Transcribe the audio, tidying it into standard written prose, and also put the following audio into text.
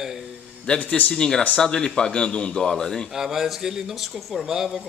Deve ter sido engraçado ele pagando $1, hein? Ah, mas que ele não se conformava com.